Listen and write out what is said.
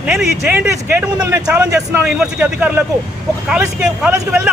నేను ఈ JNTUH gate ముందర నేను ఛాలెంజ్ చేస్తున్నాను యూనివర్సిటీ అధికారులకు. ఒక కాలేజీకి వెళ్దాం.